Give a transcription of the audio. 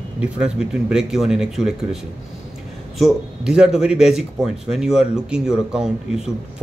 Difference between break even and actual accuracy. So these are the very basic points. When you are looking your account, you should